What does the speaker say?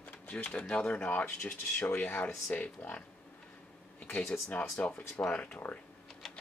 Just another notch just to show you how to save one, in case it's not self-explanatory.